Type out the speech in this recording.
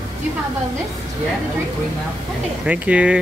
Do you have a list? Yeah, I will bring now. Okay. Thank you.